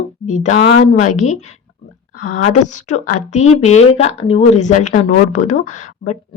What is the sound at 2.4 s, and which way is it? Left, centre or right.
A woman's voice, left.